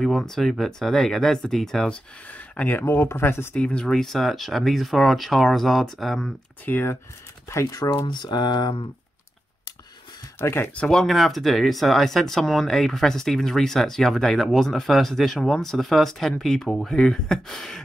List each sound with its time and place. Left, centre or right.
0.0 s speech: centre
2.3 s speech: left
2.8 s speech: left
3.5 s speech: centre
6.6 s speech: left
7.6 s speech: left
10.4 s speech: left
10.7 s speech: centre
11.0 s speech: centre